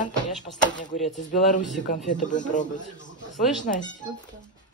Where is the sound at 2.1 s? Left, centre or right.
Left.